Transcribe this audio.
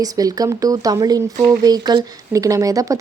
Welcome to Tamil Info Vehicle. இன்றைக்கி நம்ம எதை பற்றி